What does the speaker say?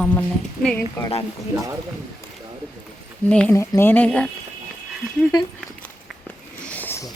మమ్మల్ని. నేను కూడా అనుకున్నా. నేనేగా.